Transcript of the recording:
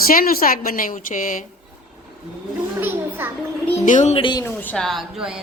શેનું શાક બનાવ્યું છે? ડુંગળીનું શાક. ડુંગળીનું શાક. જો અહીંયા.